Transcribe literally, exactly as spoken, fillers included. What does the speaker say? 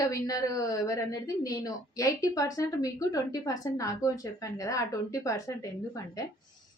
Winner ఎవరనేది నేను eighty percent మీకు, ట్వంటీ పర్సెంట్ నాకు అని చెప్పాను కదా! ఆ ట్వంటీ పర్సెంట్ ఎందుకంటే.